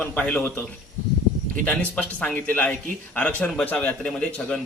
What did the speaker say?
पाहिलं होतं की त्यांनी स्पष्ट सांगितलेलं आहे की आरक्षण बचाव यात्रेमध्ये छगन.